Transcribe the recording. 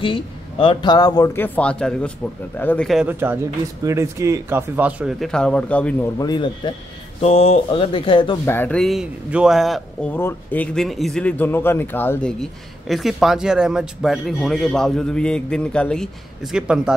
कि 18 वाट के fast charger को सपोर्ट करता है। अगर देखा जाए तो चार्जर की स्पीड इसकी काफ़ी फास्ट हो जाती है, 18 वाट का भी नॉर्मली लगता है। तो अगर देखा जाए तो बैटरी जो है ओवरऑल एक दिन इजीली दोनों का निकाल देगी। इसकी 5000 mAh battery होने के बावजूद भी ये एक दिन निकालेगी। इसकी 45।